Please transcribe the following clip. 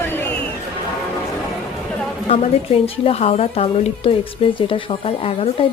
আমাদের ট্রেন ছিল হাওড়া তাম্রলিপ্ত এক্সপ্রেস, যেটা সকাল 11টায়।